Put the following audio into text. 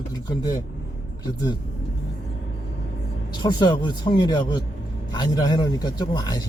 그럴 건데 그래도 철수하고 성일이하고 단일화 해놓으니까 조금 안심.